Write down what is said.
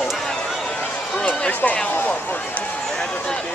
They start.